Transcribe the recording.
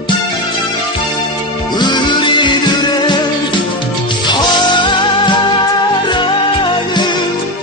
우리들의 사랑은.